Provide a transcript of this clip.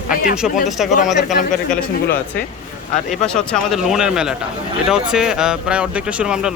আর 350 টাকারও আমাদের কালামকারীর কালেকশনগুলো আছে। আর এপাশে হচ্ছে আমাদের লোনের মেলাটা, এটা হচ্ছে প্রায় অর্ধেকটা শোরুম আমরা।